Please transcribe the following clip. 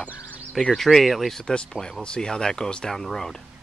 Bigger tree, at least at this point. We'll see how that goes down the road.